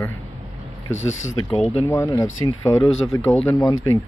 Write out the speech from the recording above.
Because this is the golden one, and I've seen photos of the golden ones being